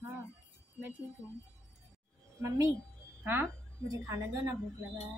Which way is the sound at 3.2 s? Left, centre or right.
Right.